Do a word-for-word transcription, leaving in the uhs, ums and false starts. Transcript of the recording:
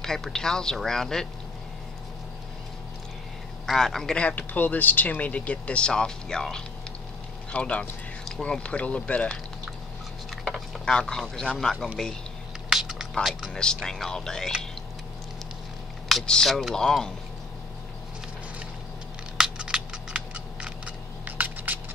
Paper towels around it. Alright, I'm going to have to pull this to me to get this off, y'all. Hold on. We're going to put a little bit of alcohol because I'm not going to be fighting this thing all day. It's so long.